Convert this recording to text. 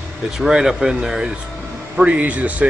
It's right up in there. It's pretty easy to see.